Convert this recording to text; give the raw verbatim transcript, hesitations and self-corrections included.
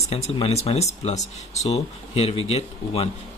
Cancel, minus minus plus. So here we get one.